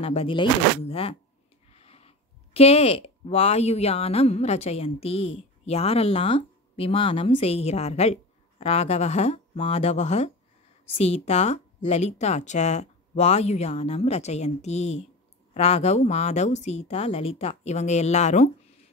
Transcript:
பதிலை எழுதுக. கே வாயுயானம் ரச்சயந்தி. யாரெல்லாம் விமானம் செய்கிறார்கள்? ராகவः மாதவः சீதா லலிதா ச வாயுயானம் ரச்சயந்தி. ராகவ், மாதவ், சீதா, லலிதா இவங்க எல்லாரும்.